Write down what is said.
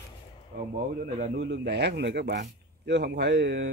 Toàn bộ chỗ này là nuôi lươn đẻ không này các bạn, chứ không phải.